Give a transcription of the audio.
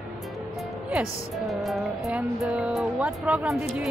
Yes, and what program did you